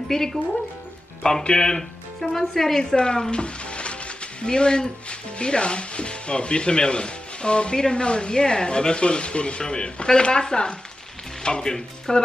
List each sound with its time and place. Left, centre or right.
0.1 s speech: centre
1.4 s speech: left
1.8 s a woman's voice: centre
3.0 s music: left
4.5 s speech: left